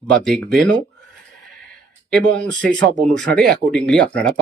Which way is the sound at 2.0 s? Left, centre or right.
Centre.